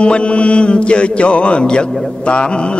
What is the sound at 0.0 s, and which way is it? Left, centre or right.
Mantra, left.